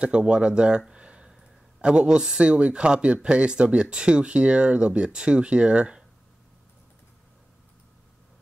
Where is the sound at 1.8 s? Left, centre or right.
Right.